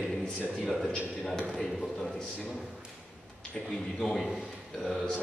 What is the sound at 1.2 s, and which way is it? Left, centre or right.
Speech, centre.